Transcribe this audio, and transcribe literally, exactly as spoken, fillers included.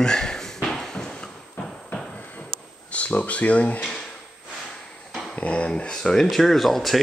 Slope ceiling. And so interior is all tape.